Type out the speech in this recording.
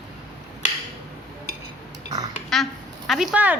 อ่ะ พี่เปิ้ล